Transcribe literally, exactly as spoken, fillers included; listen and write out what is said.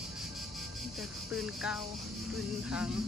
แต่ปืนเก่าปืนพัง